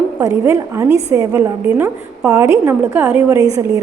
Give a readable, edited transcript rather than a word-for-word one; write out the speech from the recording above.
பரிவேல் அணி சேவல் அப்படின்னு பாடி நம்மளுக்கு அறிவுரை சொல்லி.